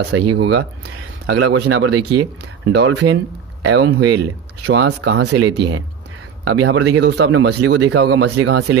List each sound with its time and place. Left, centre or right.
0.0 s speech: right